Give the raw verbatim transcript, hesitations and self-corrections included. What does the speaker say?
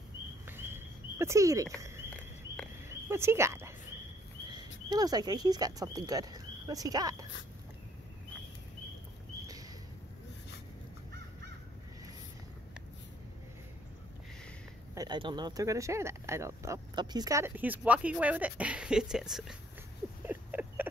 What's he eating? What's he got? He looks like he's got something good. What's he got? I, I don't know if they're gonna share that. I don't. Oh, oh, he's got it. He's walking away with it. It's his.